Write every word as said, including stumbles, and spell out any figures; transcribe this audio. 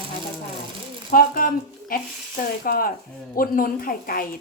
นะคะตาชาญเพราะก็แอดเตยก็อุดหนุนไข่ไก่